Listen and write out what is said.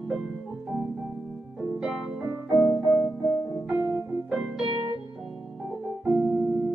(no speech)